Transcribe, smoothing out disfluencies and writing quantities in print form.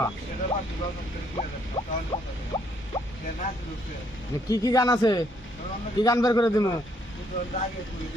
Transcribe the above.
কি কি গান আছে? কি গান বের করে দিব?